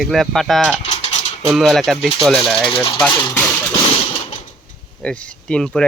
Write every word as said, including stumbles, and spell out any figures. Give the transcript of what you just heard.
এগুলা পাটা অন্য এলাকার দিক চলে না, এগুলো বাতিল হিসাবে টিন পরে।